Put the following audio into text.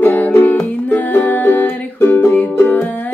Caminar juntito a